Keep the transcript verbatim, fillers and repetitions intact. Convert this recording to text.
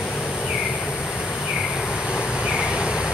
(no speech)